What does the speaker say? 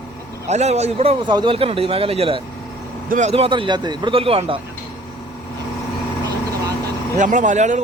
അല്ല, ഇവിടെ സൗദി വൽക്കരണുണ്ട് ഈ മേഖലയിലെ. ഇത് മാത്രം ഇല്ലാത്ത ഇവിടെ കൊൽക്ക് വേണ്ട. നമ്മളെ മലയാളികൾ.